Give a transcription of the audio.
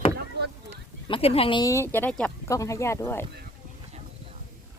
มาขึ้นทางนี้จะได้จับกล้องให้ย่าด้วย